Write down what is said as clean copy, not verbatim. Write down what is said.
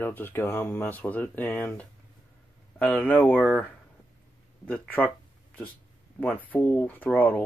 I'll just go home and mess with it. And out of nowhere, the truck just went full throttle.